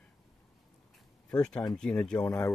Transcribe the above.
First time GinaJo and I